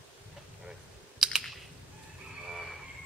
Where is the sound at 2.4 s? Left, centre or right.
Centre.